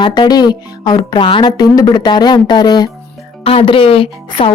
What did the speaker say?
ಮಾತಾಡಿ ಅವ್ರ ಪ್ರಾಣ ತಿಂದು ಬಿಡ್ತಾರೆ ಅಂತಾರೆ. ಆದ್ರೆ.